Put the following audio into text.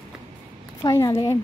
Finally, I'm